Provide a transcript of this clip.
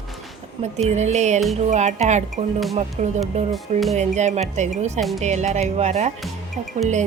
ಮತ್ತು ಇದರಲ್ಲೇ ಎಲ್ಲರೂ ಆಟ ಆಡಿಕೊಂಡು ಮಕ್ಕಳು, ದೊಡ್ಡವರು ಫುಲ್ಲು ಎಂಜಾಯ್ ಮಾಡ್ತಾಯಿದ್ರು. ಸಂಡೇ ಎಲ್ಲ, ರವಿವಾರ ಫುಲ್.